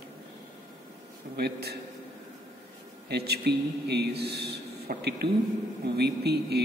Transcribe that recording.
With HP is 42, VP